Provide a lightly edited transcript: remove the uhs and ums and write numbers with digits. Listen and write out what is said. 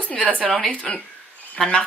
Wussten wir das ja noch nicht und man macht